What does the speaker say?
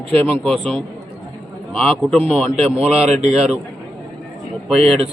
సంక్షేమం కోసం మా కుటుంబం అంటే మూలారెడ్డి గారు 37